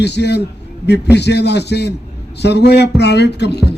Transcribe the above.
BPCL असेल, सर्व या प्रायव्हेट कंपनी.